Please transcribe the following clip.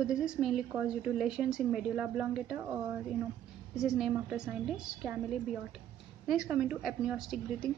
So this is mainly caused due to lesions in medulla oblongata, or this is named after scientist Camille Biot. Next, coming to apneustic breathing.